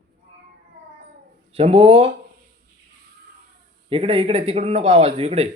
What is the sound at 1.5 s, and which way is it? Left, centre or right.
Speech, right.